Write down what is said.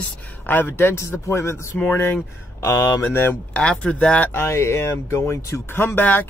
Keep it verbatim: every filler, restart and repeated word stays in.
I have a dentist appointment this morning, um, and then after that, I am going to come back.